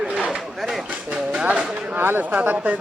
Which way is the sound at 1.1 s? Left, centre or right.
Right.